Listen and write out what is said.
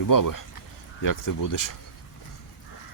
Баби, як ти будеш.